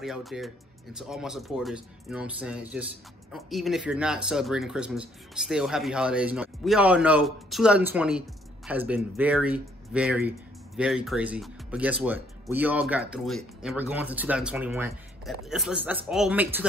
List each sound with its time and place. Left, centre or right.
0.0 s speech: centre